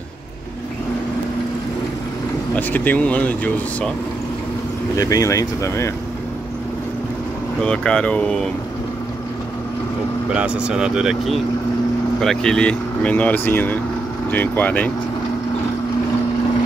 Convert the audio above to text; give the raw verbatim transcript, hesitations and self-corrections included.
Acho que tem um ano de uso só. Ele é bem lento também, ó. Colocaram o, o braço acionador aqui para aquele menorzinho, né? De um e quarenta.